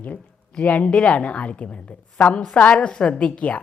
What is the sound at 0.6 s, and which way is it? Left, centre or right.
A woman's voice, left.